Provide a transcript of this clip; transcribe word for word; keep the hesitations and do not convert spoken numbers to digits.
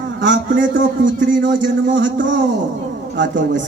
આપને તો પુત્રીનો જન્મ હતો, આ તો.